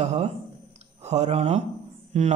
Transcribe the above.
ହରଣ।